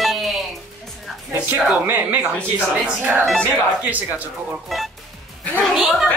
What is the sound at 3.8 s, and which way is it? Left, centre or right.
Speech, centre.